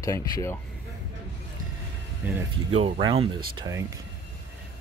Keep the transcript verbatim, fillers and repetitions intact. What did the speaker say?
Tank shell. And if you go around this tank,